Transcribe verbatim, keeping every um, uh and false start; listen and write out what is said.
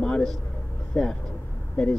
Modest theft that is.